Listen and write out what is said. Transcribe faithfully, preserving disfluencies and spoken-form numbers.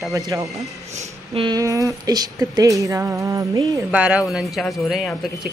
बज रहा होगा। इश्क तेरा में बारह उनचास हो रहे हैं यहाँ पे किसी।